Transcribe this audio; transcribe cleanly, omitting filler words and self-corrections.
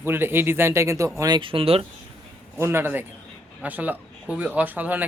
ফুলের এই ডিজাইনটা কিন্তু অনেক সুন্দর। ওড়নাটা দেখেন, মাশাআল্লাহ খুবই অসাধারণ।